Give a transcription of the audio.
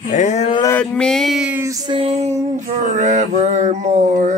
And let me sing forevermore.